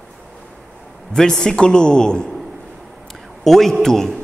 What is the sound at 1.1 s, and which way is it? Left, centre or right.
A man's voice, centre.